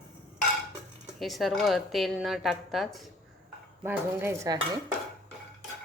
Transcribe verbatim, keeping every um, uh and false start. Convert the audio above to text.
हे सर्व तेल न टाकताच भाजून घ्यायचं आहे.